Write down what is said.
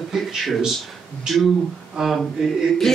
Pictures do.